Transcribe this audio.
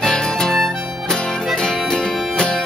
(no speech)